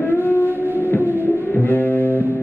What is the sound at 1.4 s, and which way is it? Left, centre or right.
Music, left.